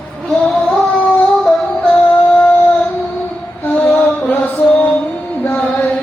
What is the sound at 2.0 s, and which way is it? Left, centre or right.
Music, left.